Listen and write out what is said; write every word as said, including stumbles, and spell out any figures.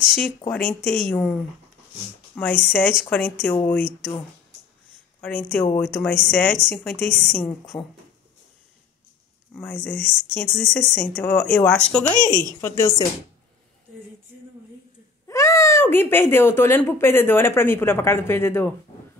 Quarenta e um mais sete, quarenta e oito. Quarenta e oito mais sete, cinquenta e cinco. Mais dez, quinhentos e sessenta. Eu, eu acho que eu ganhei. Quanto deu o seu? trezentos e noventa. Ah, alguém perdeu. Eu tô olhando pro perdedor. Olha pra mim, olha pra cara do perdedor.